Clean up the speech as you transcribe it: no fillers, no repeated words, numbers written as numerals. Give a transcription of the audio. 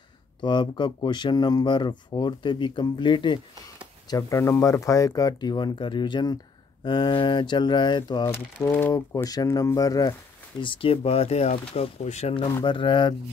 तो आपका question number 4 भी कंप्लीट है। चैप्टर नंबर 5 का T1 का रिवीजन चल रहा है। तो आपको क्वेश्चन नंबर इसके बाद है आपका क्वेश्चन नंबर।